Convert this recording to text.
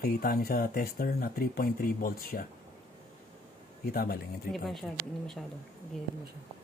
Kita nyo sa tester na 3.3 volts siya. Kita ba lang yung 3.3? Hindi pa siya, hindi masyado. Gilid mo siya.